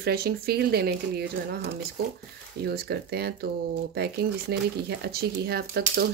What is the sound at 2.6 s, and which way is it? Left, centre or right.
Speech, right.